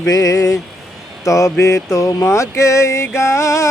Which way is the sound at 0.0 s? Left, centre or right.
Left.